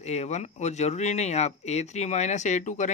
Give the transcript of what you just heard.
A1, और ज़रूरी नहीं आप A3 minus A2 करें।